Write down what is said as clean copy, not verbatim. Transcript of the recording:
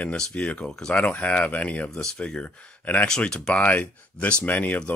In this vehicle, because I don't have any of this figure. And actually to buy this many of those.